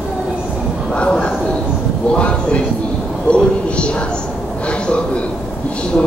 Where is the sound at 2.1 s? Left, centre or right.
Left.